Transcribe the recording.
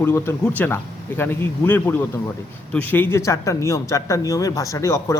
পরিবর্তন ঘটছে না, এখানে কি গুণের পরিবর্তন ঘটে। তো সেই যে চারটা নিয়ম, চারটা নিয়মের ভাষাটাই অক্ষরে।